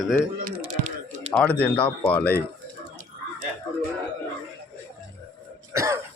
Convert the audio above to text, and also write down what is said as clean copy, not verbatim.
இது ஆடுதீண்டாப்பாலை.